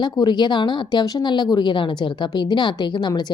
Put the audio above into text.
കുറുകിയതാണ്, അത്യാവശ്യം നല്ല കുറുകിയതാണ് ചേർത്തത്. അപ്പോൾ ഇതിനകത്തേക്ക് നമ്മൾ